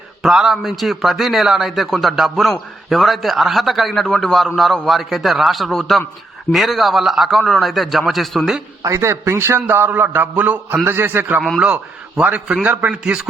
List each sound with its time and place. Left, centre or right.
0.2 s a man's voice: centre
8.9 s a man's voice: right
10.8 s a man's voice: right
11.6 s a man's voice: right